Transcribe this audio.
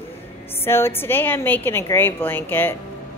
So today I'm making a grave blanket.